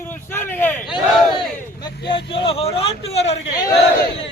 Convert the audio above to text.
ಸೇನೆಗೆ, ಮೆಕ್ಕೆಜೋಳ ಹೋರಾಟಗಾರರಿಗೆ.